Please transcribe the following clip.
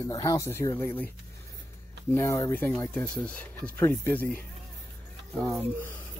In their houses here lately. Now everything like this is pretty busy.